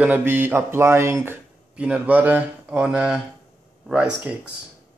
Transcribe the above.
Gonna be applying peanut butter on rice cakes.